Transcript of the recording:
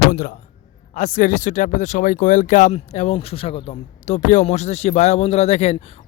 বন্ধুরা, আজকের রিসোর্টে আপনাদের সবাইকে welcome এবং সুস্বাগতম। তো প্রিয় মৎস্যচাষী ভাই বন্ধুরা, দেখেন।